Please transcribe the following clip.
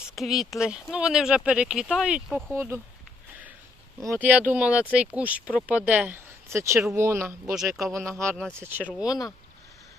Сквітли. Ну, вони вже переквітають, походу. От я думала, цей кущ пропаде. Це червона. Боже, яка вона гарна, ця червона.